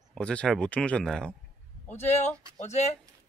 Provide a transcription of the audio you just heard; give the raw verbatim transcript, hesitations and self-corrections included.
어제 잘 못 주무셨나요? 어제요? 어제?